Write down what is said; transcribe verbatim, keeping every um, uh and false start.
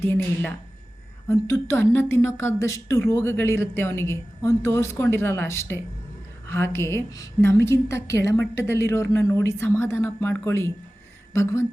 ಇಲ್ಲ. ಅವ್ನು ತುತ್ತು ಅನ್ನ ತಿನ್ನೋಕ್ಕಾಗದಷ್ಟು ರೋಗಗಳಿರುತ್ತೆ ಅವನಿಗೆ, ಅವ್ನು ತೋರಿಸ್ಕೊಂಡಿರಲ್ಲ ಅಷ್ಟೇ. ಹಾಗೆ ನಮಗಿಂತ ಕೆಳಮಟ್ಟದಲ್ಲಿರೋರನ್ನ ನೋಡಿ ಸಮಾಧಾನ ಮಾಡ್ಕೊಳ್ಳಿ. ಭಗವಂತ.